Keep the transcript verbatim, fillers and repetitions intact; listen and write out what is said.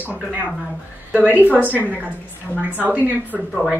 చేసుకుంటూనే ఉన్నారు. The very first time in Kazakhstan మనకి south Indian food provide.